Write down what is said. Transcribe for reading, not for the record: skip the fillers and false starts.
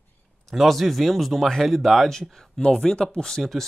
Nós vivemos numa realidade 90%